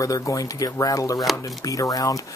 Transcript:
They're going to get rattled around and beat around.